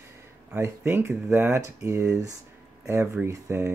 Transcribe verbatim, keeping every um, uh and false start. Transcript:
I think that is everything.